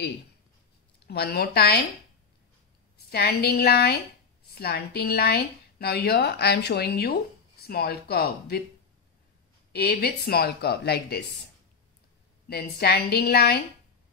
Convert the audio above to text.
A. One more time. Standing line, slanting line. Now here I am showing you small curve with A with small curve like this. Then standing line,